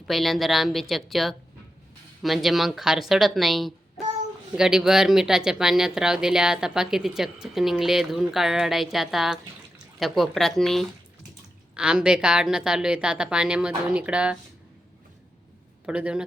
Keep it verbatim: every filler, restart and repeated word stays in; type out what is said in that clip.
पहिल्यांदा आंबे चकचक, म्हणजे मग खार सडत नाही. गडीभर मिठाच्या पाण्यात राहू दिल्या. आता पा किती चकचक निघले. धुवून काढायचे आता त्या कोपरातनी. आंबे काढणं चालू आहे आता पाण्यामधून. इकडं पडू देऊ नका.